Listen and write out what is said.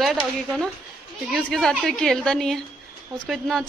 Doggy को ना, क्योंकि उसके साथ कोई खेलता नहीं है, उसको इतना।